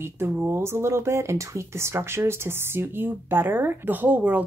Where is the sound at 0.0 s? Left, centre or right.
Right.